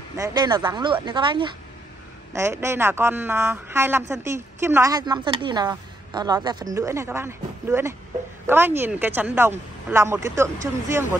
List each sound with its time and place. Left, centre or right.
0.2 s speech: centre